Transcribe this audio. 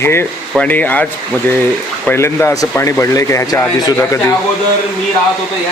हे पाणी आज म्हणजे पहिल्यांदा असं पाणी भरलंय की ह्याच्या आधी सुद्धा कधी? अगोदर मी राहत होतो.